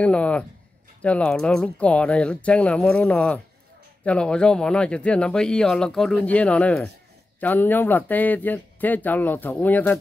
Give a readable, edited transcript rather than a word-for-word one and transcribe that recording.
No coj los lub kos no lub cheeb no muab lub no coj los ua zaub mov noj ces thiaj no npawb ib os los kaub dub nciab no na. Cov nyob Nplog teb thiab cov laus thaum ub nyob Thaib.